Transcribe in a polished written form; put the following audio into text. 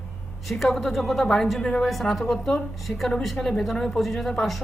শিক্ষাগত যোগ্যতা বাণিজ্য বিভাগে স্নাতকোত্তর। শিক্ষানবিশকালে বেতন হবে 25,500।